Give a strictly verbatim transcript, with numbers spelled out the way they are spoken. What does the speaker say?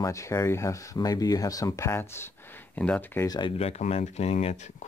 Much hair you have. Maybe you have some pets. In that case, I'd recommend cleaning it.